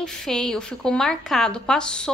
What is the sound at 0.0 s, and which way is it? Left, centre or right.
A woman's voice, centre.